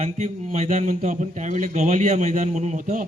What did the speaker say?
क्रांती मैदान म्हणतो आपण, त्यावेळी गवालिया मैदान म्हणून होतं.